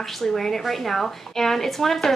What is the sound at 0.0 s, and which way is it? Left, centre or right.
A woman's voice, centre.